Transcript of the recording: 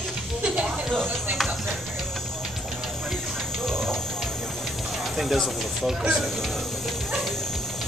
Thing doesn't want to focus on that.